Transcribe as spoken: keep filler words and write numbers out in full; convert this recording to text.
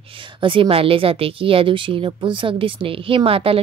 असे मानले जाते की या दिवशी नपुंसक दिसणे हे माता.